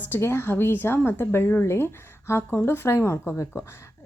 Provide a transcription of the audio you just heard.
ಫಸ್ಟ್ಗೆ ಹವೀಜ ಮತ್ತು ಬೆಳ್ಳುಳ್ಳಿ ಹಾಕ್ಕೊಂಡು ಫ್ರೈ ಮಾಡ್ಕೋಬೇಕು.